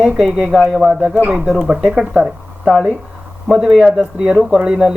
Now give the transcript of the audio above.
ಕೈಗೆ ಗಾಯವಾದಾಗ ವೈದ್ಯರು ಬಟ್ಟೆ ಕಟ್ತಾರೆ. ತಾಳಿ, ಮದುವೆಯಾದ ಸ್ತ್ರೀಯರು ಕೊರಳಿನಲ್ಲಿ.